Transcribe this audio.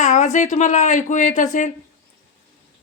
आवाजही तुम्हाला ऐकू येत असेल.